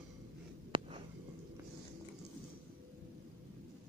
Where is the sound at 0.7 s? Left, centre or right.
Centre.